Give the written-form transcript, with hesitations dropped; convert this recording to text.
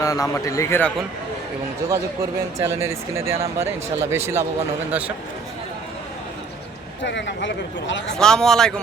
নাম্বারটি লিখে রাখুন এবং যোগাযোগ করবেন চ্যানেলের স্ক্রিনে দেওয়া নাম্বারে, ইনশাল্লাহ বেশি লাভবান হবেন দর্শক। আসসালামু আলাইকুম।